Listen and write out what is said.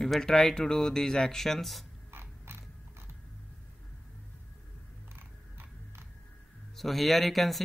We will try to do these actions. So here you can see.